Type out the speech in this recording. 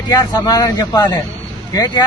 కేటీఆర్ సమాధానం చెప్పాలి. కేటీఆర్.